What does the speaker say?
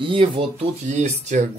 И вот тут есть.